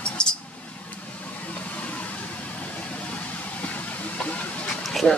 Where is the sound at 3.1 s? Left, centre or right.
Left.